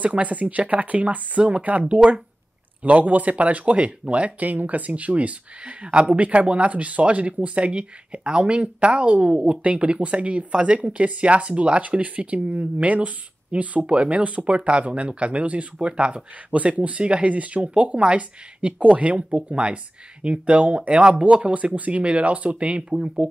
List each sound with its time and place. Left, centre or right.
0.0 s speech: right
22.8 s speech: right